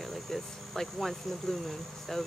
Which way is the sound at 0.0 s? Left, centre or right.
Centre.